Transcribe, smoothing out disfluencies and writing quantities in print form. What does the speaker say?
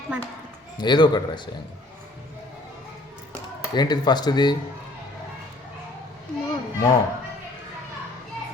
ఏదో ఒకటి రాసేయండి. ఏంటిది ఫస్ట్ది? మో.